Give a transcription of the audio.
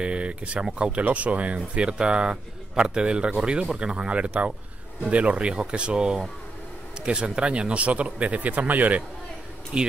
Que seamos cautelosos en cierta parte del recorrido porque nos han alertado de los riesgos que eso entraña. Nosotros, desde Fiestas Mayores y